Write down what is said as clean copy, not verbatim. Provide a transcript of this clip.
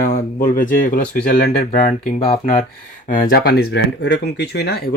বলবে যে এগুলো সুইজারল্যান্ডের ব্র্যান্ড কিংবা আপনার জাপানিজ ব্র্যান্ড, ওইরকম কিছুই না। এগুলো।